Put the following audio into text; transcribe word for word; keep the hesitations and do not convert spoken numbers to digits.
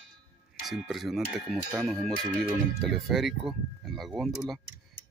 Es impresionante cómo está. Nos hemos subido en el teleférico, en la góndola.